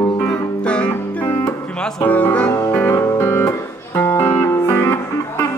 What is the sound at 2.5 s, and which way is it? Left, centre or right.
Music, left.